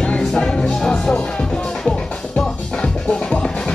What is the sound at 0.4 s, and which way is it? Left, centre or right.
Music, centre.